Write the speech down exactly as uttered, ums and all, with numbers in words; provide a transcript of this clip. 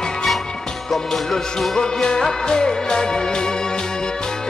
Comme le jour revient après la nuit.